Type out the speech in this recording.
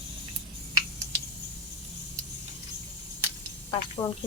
পাঁচফোড়ন।